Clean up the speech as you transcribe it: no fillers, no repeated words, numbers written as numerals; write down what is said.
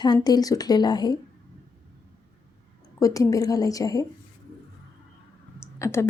छान तेल सुटलेलं आहे. कोथिंबीर घालायची आहे. आता.